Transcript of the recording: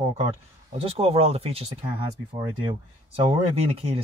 Forecourt. I'll just go over all the features the car has before I do. So we're being a keyless.